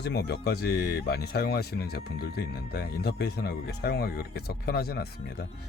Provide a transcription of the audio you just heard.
뭐 몇 가지 많이 사용하시는 제품들도 있는데 인터페이스나 그게 사용하기 그렇게 썩 편하진 않습니다.